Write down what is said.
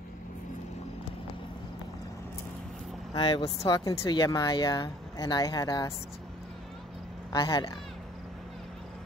I was talking to Yemaya and I had.